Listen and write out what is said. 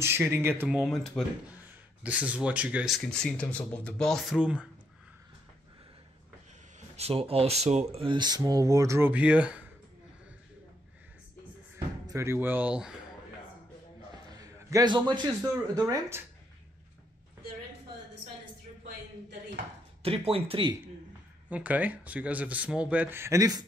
Shedding at the moment, but this is what you guys can see in terms of the bathroom. So also a small wardrobe here. Very well. Guys, how much is the rent? The rent for this one is 3.3. 3.3. Okay, so you guys have a small bed. And if